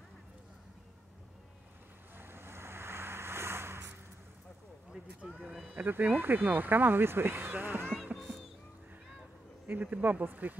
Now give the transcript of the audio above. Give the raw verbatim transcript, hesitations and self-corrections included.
Для детей делаю. Это ты ему крикнула? Come on this way. Да. Или ты Bubbles крикнула?